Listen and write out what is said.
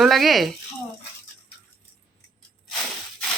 লাগে? হ্যাঁ।